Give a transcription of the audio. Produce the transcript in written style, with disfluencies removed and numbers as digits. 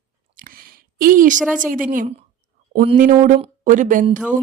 ഈ ഈശ്വര ചൈതന്യം ഒന്നിനോടും ഒരു ബന്ധവും.